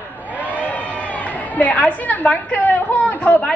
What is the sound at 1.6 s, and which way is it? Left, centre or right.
A woman's voice, left.